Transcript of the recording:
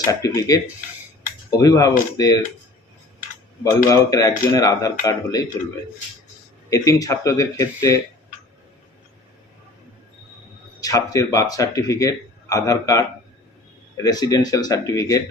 Certificate, অভিভাবকদের বা অভিভাবকের একজনের আধার কার্ড হলেই চলবে। এতিম ছাত্রদের ক্ষেত্রে ছাত্রের birth certificate, Aadhaar card, residential certificate.